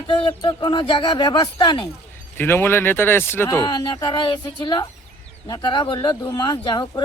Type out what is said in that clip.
তো একটা কোনো জায়গা ব্যবস্থা নেই। তৃণমূলের নেতারা এসেছিল তো? হ্যাঁ, নেতারা এসেছিল, নেতারা বললো 2 মাস যা হোক করে।